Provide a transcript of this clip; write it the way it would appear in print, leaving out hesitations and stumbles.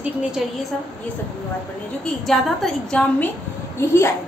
Nature, ये सब हमें आज पढ़ने हैं, जो कि ज़्यादातर एग्जाम में यही आएगा।